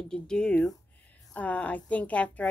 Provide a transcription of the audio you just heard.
To do. I think after